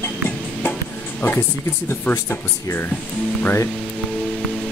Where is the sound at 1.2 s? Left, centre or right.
Left.